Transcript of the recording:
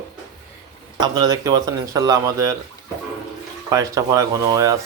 আপনারা দেখতে পাচ্ছেন ইনশাল্লাহ আমাদের পায়েসটা পড়া ঘন হয়ে আছে।